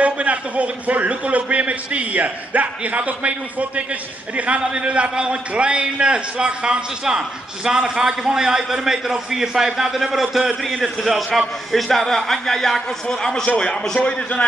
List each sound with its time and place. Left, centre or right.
0.0 s a man's voice: right; by 14.4 s left